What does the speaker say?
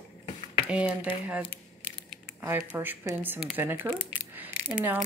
And I first put in some vinegar, and now